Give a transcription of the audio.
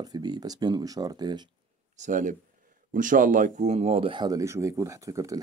في B، بس بينهم إشارة إيش؟ سالب. وإن شاء الله يكون واضح هذا الإشي وهيك وضحت فكرة.